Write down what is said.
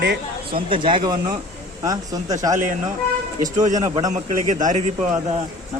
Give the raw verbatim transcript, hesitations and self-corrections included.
ಸ್ವಂತ ಜಾಗವನ್ನು, ಆ, ಸ್ವಂತ ಶಾಲೆಯನ್ನು, ಎಷ್ಟೋ ಜನ ಬಡ ಮಕ್ಕಳಿಗೆ ದಾರಿದೀಪವಾದ.